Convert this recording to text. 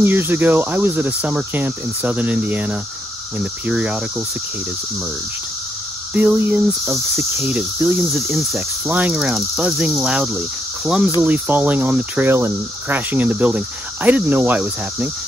Years ago, I was at a summer camp in southern Indiana when the periodical cicadas emerged. Billions of cicadas, billions of insects flying around, buzzing loudly, clumsily falling on the trail and crashing into buildings. I didn't know why it was happening.